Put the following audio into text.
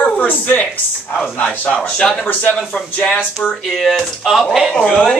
For 6. That was a nice shot right there. Shot number 7 from Jasper is up and good.